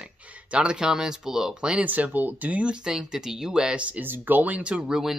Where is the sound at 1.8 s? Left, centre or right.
Right.